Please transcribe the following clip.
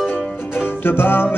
Department.